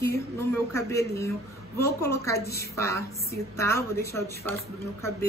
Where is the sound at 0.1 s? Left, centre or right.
Centre.